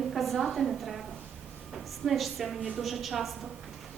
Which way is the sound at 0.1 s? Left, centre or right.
Centre.